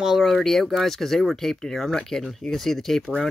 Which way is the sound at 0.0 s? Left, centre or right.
Centre.